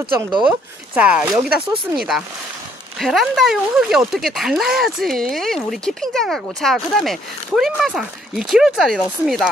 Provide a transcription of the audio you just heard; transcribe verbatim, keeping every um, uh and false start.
정도. 자, 여기다 쏟습니다. 베란다용 흙이 어떻게 달라야지 우리 keeping장하고. 자, 그 다음에 토린마상 이 킬로그램짜리 넣습니다.